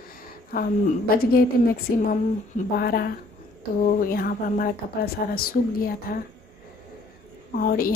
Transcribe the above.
हम बज गए थे मैक्सिमम 12, तो यहाँ पर हमारा कपड़ा सारा सूख गया था। और।